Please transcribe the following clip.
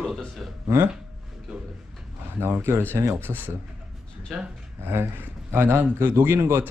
어땠어요? 응? 겨울에. 아, 나 올겨울에 재미없었어. 진짜? 아이, 난 그 녹이는 거.